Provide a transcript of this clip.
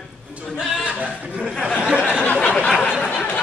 Until we fix that.